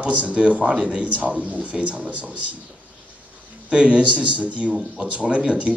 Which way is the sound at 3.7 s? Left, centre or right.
Right.